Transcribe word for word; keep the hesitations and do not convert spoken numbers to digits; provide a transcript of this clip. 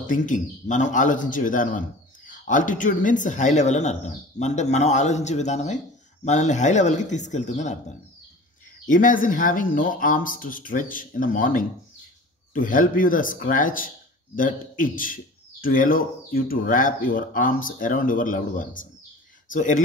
Thinking, మనం ఆలోచించే విధానం అని. Altitude means high level అని అర్థం. అంటే మనం ఆలోచించే విధానమే మనల్ని హై లెవెల్కి తీసుకెళ్తుందని అర్థం. Imagine having no arms to stretch in the morning to help you the scratch that itch, to allow you to wrap your arms around your loved ones. So early.